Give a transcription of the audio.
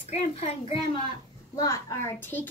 Grandpa and Grandma Lott are taking.